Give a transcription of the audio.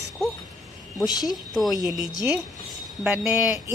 इसको बुशी। तो ये लीजिए, मैंने।